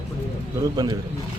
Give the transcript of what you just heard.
ದುರ್ಗಕ್ಕೆ ಬಂದಿದ್ರಿ.